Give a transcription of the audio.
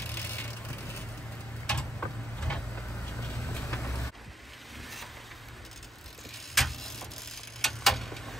(no speech)